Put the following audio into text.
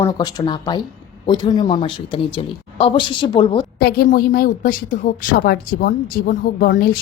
মনোকষ্ট না পাই, ওই ধরনের মন মানসিকতা নিয়ে চলি। অবশেষে বলবো, ত্যাগের মহিমায় উদ্ভাসিত হোক সবার জীবন, জীবন হোক বর্ণিল।